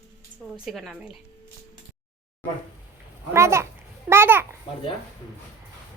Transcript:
So ಸಿಗೋಣ ಆಮೇಲೆ. ಬೇಡ ಬೇಡ. ಮಾಡಿದ್ಯಾ?